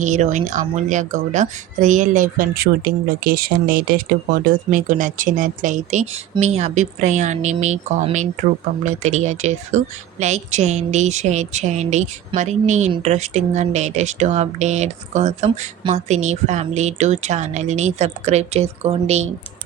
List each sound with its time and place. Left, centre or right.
0.0 s speech: right